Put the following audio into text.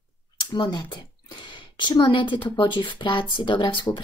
Monety. Trzy monety to podziw w pracy, dobra współpraca.